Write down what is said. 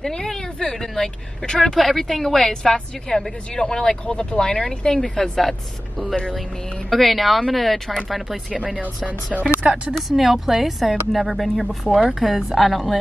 Then you're in your food and like you're trying to put everything away as fast as you can because you don't want to like hold up the line or anything, because that's literally me. Okay, now I'm gonna try and find a place to get my nails done. So I just got to this nail place. I've never been here before because I don't live